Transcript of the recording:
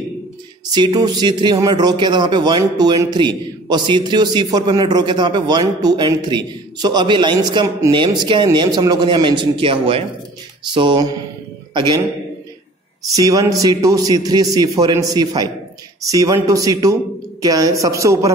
C2 C3 हमने draw किया था वहाँ पे 1 2 एंड 3, और C3 और C4 पे हमने ड्रॉ किया था वहाँ पे 1 2 एंड 3। सो अब ये लाइंस का नेम्स क्या है, नेम्स हम लोगों ने यहाँ मेंशन किया हुआ है। So again C1 C2 C3 C4 and C5। C1 to C2 क्या है, सबसे ऊपर।